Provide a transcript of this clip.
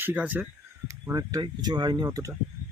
ঠিক আছে, অনেকটাই, কিছু হয়নি অতটা।